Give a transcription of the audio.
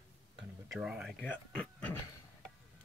Kind of a draw I get.